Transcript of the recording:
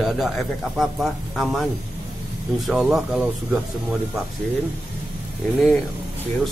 Tidak ada efek apa-apa, aman. Insya Allah kalau sudah semua divaksin, ini virus.